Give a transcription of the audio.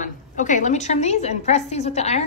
Okay, let me trim these and press these with the iron.